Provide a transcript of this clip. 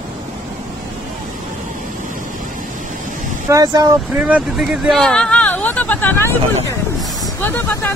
पैसा वो फ्री में दीदी की दिया। हाँ, वो तो बताना ही भूल गए, वो तो बताना।